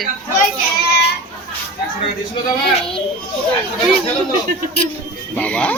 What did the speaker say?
বাবা।